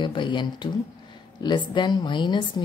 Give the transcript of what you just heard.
By n2 less than minus.